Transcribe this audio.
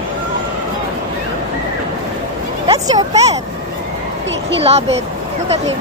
That's your pet. He love it. Look at him.